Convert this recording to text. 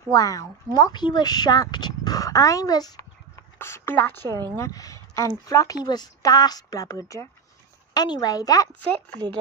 Wow, Moppy was shocked, I was spluttering, and Floppy was gasp-blubbered. Anyway, that's it for today.